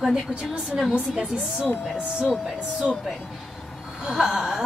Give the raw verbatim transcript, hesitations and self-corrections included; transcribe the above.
Cuando escuchamos una música así súper, súper, súper hot.